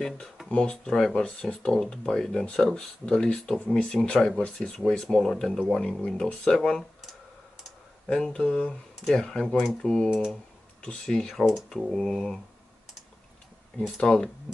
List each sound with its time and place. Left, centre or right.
0.5 s speech: centre
5.0 s speech: centre
8.1 s speech: centre
13.7 s speech: centre